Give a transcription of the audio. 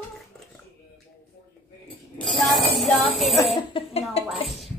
Non, c'est bizarre, c'est des. Non, wesh.